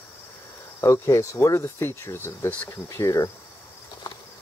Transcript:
Okay, so what are the features of this computer?